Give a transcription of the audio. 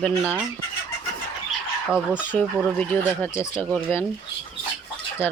না, অবশ্যই পুরো ভিডিও দেখার চেষ্টা করবেন। যারা।